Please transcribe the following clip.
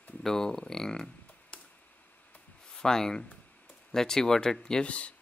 Doing fine. Let's see what it gives.